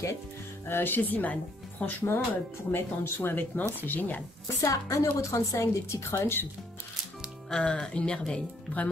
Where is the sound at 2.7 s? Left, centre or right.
Left.